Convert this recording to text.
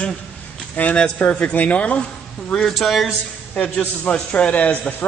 And that's perfectly normal. Rear tires have just as much tread as the front.